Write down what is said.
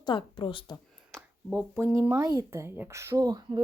Так просто. Бо понімаєте, якщо ви.